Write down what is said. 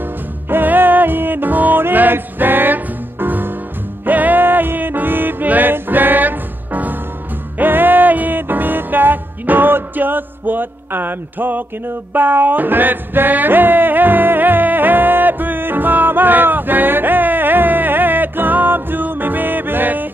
Hey, in the morning. Let's dance. Hey, in the evening. Let's dance. Hey, in the midnight. You know just what I'm talking about. Let's dance. Hey, hey, hey, hey, pretty mama. Let's dance. Hey, hey, hey, come to me, baby. Let's